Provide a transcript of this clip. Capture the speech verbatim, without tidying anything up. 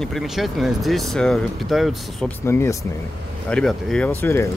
Примечательно, здесь питаются, собственно, местные. А, ребята, я вас уверяю,